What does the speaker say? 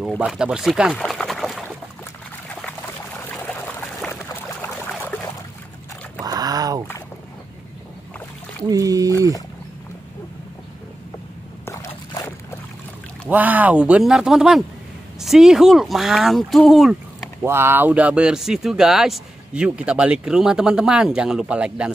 Coba kita bersihkan. Wow. Wih. Wow, benar teman-teman. Sihul mantul. Wow, udah bersih tuh guys. Yuk kita balik ke rumah teman-teman. Jangan lupa like dan